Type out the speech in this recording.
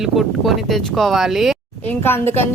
కొట్టుకొని తెచ్చుకోవాలి. ఇంకా అందుకని.